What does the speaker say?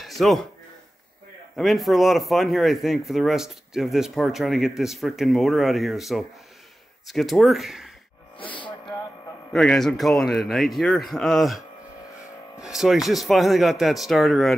So I'm in for a lot of fun here, I think, for the rest of this part, trying to get this freaking motor out of here. So let's get to work. All right, guys, I'm calling it a night here. So I just finally got that starter out.